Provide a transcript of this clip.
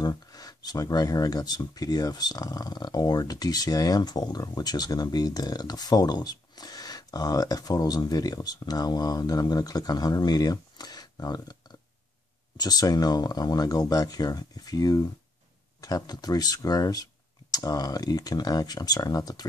So like right here, I got some PDFs, or the DCIM folder, which is going to be the photos, photos and videos. Now, then I'm going to click on 100 Media. Now, just so you know, when I go back here, if you tap the three squares, you can actually, I'm sorry, not the three.